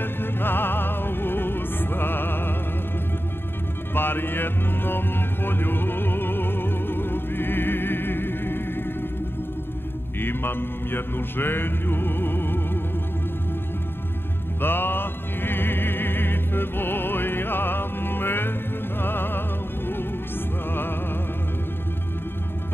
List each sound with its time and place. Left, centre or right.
0.0 s music: left
3.9 s music: left
10.2 s mantra: left
14.6 s music: left